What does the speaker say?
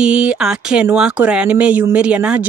A Ken wa Kũraya nĩmeyumĩria na.